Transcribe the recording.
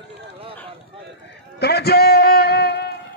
توجہ۔